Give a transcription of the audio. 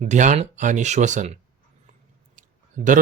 ध्यान आणि श्वसन.